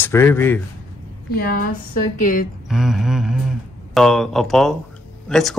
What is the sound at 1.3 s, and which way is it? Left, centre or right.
A woman's voice, left.